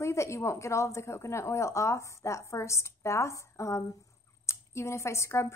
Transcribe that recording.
That you won't get all of the coconut oil off that first bath. Even if I scrub